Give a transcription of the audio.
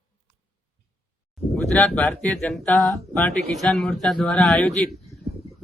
Gujarat Bharatiya Janata party કિસાન મોરચા દ્વારા આયોજિત.